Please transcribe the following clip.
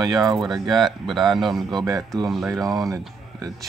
Y'all what I got, but I normally go back through them later on to